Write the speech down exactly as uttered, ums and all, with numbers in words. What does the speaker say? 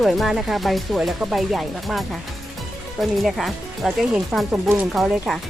สวยมากนะคะ ใบสวยแล้วก็ใบใหญ่มากๆค่ะ ตัวนี้นะคะ เราจะเห็นความสมบูรณ์ของเขาเลยค่ะ